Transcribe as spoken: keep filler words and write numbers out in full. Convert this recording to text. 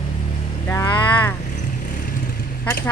ดา ทักท